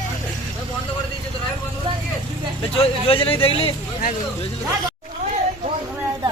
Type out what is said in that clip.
জ্বলছে নাকি দেখলি? হ্যাঁ।